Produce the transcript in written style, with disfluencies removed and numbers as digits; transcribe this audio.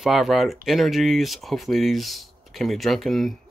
5 rod energies. Hopefully these can be drunken.